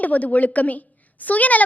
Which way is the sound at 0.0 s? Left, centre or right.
Left.